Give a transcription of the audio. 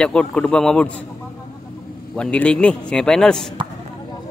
Court Cordoba mga boards. One day league ni, semifinals.